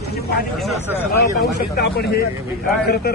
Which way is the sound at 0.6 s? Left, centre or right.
Centre.